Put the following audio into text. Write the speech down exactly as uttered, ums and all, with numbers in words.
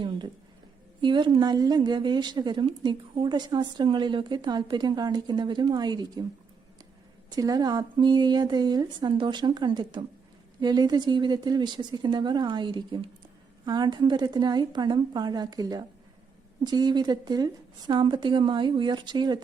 ഇവർ നല്ല ഗവേഷകരും നിഗൂഢശാസ്ത്രങ്ങളിലൊക്കെ താല്പര്യം കാണിക്കുന്നവരും ആയിരിക്കും. ചിലർ ആത്മീയതയിൽ സന്തോഷം കണ്ടെത്തും. ലളിത ജീവിതത്തിൽ വിശ്വസിക്കുന്നവർ ആയിരിക്കും. ആഡംബരത്തിനായി പണം പാഴാക്കില്ല. ജീവിതത്തിൽ സാമ്പത്തികമായി ഉയർച്ചയിൽ.